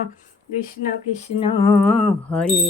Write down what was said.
Krishna Krishna Hare.